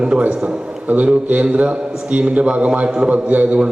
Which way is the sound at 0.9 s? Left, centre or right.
Right.